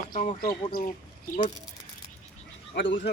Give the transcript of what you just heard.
মস্ত মস্ত।